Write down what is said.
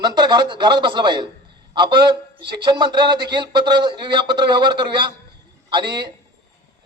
नंतर घरात घरात बसलं पाहिजे. आपण शिक्षण मंत्र्यांना देखील पत्र लिहूया, पत्र व्यवहार करूया आणि.